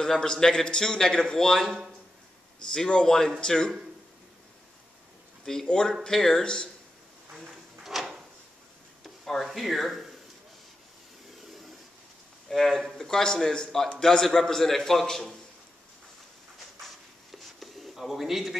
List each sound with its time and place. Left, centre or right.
0.0 s a man's voice: centre
2.7 s a man's voice: centre
5.4 s a man's voice: centre
7.8 s drawer open or close: centre
9.0 s speech: centre
12.4 s a man's voice: centre
16.8 s a sound: centre